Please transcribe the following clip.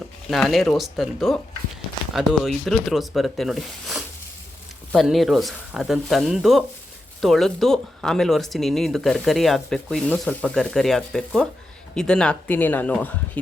ನಾನೇ ರೋಸ್ ತಂದು, ಅದು ಇದ್ರದ್ದು ರೋಸ್ ಬರುತ್ತೆ ನೋಡಿ, ಪನ್ನೀರ್ ರೋಸ್, ಅದನ್ನು ತಂದು ತೊಳೆದು ಆಮೇಲೆ ಒರೆಸ್ತೀನಿ. ಇನ್ನೂ ಇದು ಗರ್ಗರಿ ಆಗಬೇಕು, ಇನ್ನೂ ಸ್ವಲ್ಪ ಗರ್ಗರಿ ಆಗಬೇಕು. ಇದನ್ನು ಹಾಕ್ತೀನಿ ನಾನು.